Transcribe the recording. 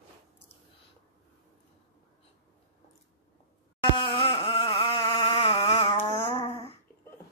(no speech)